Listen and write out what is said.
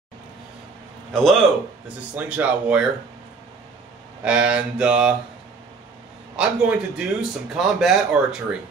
Hello, this is Slingshot Warrior, and I'm going to do some combat archery.